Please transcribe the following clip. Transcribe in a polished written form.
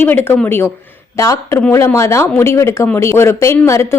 முடிவெடுக்க முடியும். டாக்டர் மூலமா தான் முடிவெடுக்க முடியும். ஒரு பெண் மருத்துவ.